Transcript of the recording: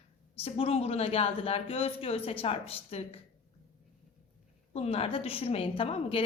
İşte burun buruna geldiler, göğüs göğüse çarpıştık. Bunlar da düşürmeyin, tamam mı?